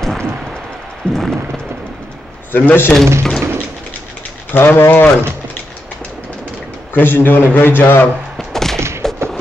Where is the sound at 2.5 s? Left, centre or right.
Left.